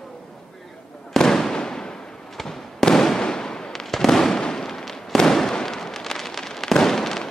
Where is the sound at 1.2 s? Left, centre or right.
Centre.